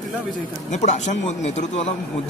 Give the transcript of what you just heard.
तिला विजयी करणार. नाही, पण अशा नेतृत्वाला.